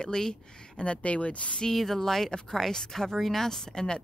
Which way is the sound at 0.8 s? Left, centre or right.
Left.